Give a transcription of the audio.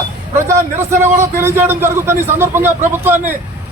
ప్రజా నిరసన కూడా తెలియజేయడం జరుగుతుంది. ఈ సందర్భంగా ప్రభుత్వాన్ని.